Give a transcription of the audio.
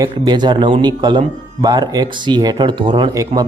Act 2009ની કલમ 12(1)(c) હેઠળ ધોરણ 1માં.